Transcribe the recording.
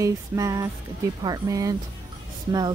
Face mask department smells.